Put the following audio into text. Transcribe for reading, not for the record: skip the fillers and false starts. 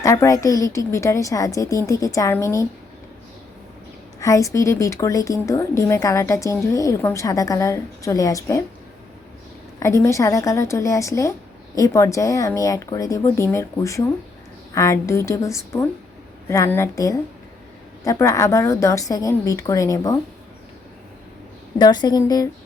তারপর একটা ইলেকট্রিক বিটারের সাহায্যে 3 থেকে 4 মিনিট হাই স্পিডে বিট করলে কিন্তু ডিমের কালারটা চেঞ্জ হয়ে এরকম সাদা কালার চলে আসবে। আর ডিমের সাদা কালার চলে আসলে এই পর্যায়ে আমি অ্যাড করে দেব ডিমের কুসুম আর 2 টেবিল স্পুন রান্নার তেল। তারপর আবারও 10 সেকেন্ড বিট করে নেব। 10 সেকেন্ডের।